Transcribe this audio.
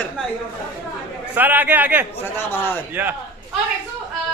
Sir आगे आगे। सदाबहार। या। Alright, so.